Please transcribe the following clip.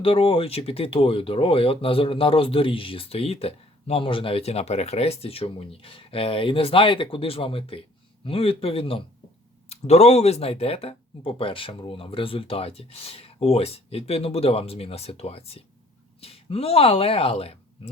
Дорогою чи піти тою дорогою, от на роздоріжжі стоїте, ну а може, навіть і на перехресті, чому ні. І не знаєте, куди ж вам іти. Ну, відповідно, дорогу ви знайдете, ну, по першим рунам, в результаті. Ось, відповідно, буде вам зміна ситуації. Ну, але.